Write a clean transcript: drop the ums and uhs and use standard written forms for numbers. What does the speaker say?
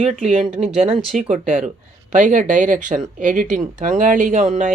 డ్యూయెట్లు ఏంటని జనం ఛీ కొట్టారు. పైగా డైరెక్షన్, ఎడిటింగ్ కంగాళీగా ఉన్నాయని.